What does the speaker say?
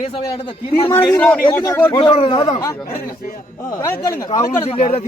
சபையில எடுத்த தீர்மானத்துக்கு எதிராக நீங்க கோர்ட் கவுன்சில் எடுத்த.